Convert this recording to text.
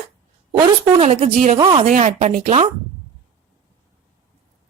ஒரு ஸ்பூன் அளவுக்கு ஜீரகம் அதையும் ஆட் பண்ணிக்கலாம்.